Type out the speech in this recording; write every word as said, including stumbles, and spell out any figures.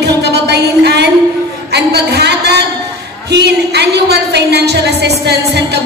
Kang kababayinan, ang paghatag hin annual financial assistance han.